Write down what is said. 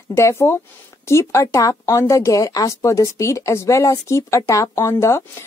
Therefore, keep a tap on the gear as per the speed, as well as keep a tap on the